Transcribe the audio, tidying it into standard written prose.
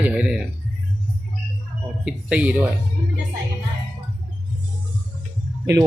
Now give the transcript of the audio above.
เฉยเนี่ย โอ้คิตตี้ด้วย มันจะใส่กันได้ไหม ไม่รู้